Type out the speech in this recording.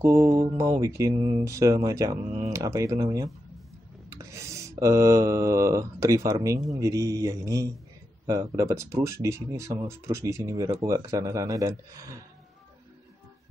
Aku mau bikin semacam apa itu namanya, tree farming. Jadi ya ini aku dapat spruce di sini sama spruce di sini biar aku nggak kesana-sana dan.